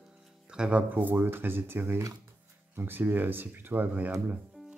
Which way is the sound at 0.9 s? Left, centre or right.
Right.